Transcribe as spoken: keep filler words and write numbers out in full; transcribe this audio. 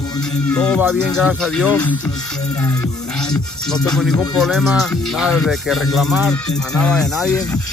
Todo va bien, gracias a Dios. No tengo ningún problema, nada de que reclamar a nada de nadie.